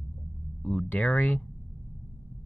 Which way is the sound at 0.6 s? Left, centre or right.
Centre.